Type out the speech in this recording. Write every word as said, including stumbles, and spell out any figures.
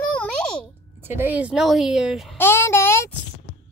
Me. Today is Noah here. And it's.